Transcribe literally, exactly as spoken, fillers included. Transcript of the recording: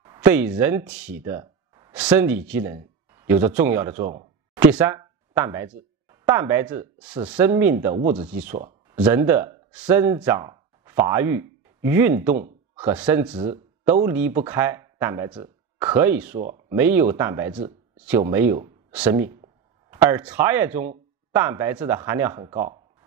对人体的生理机能有着重要的作用。第三，蛋白质。蛋白质是生命的物质基础，人的生长、发育、运动和生殖都离不开蛋白质。可以说，没有蛋白质就没有生命。而茶叶中蛋白质的含量很高。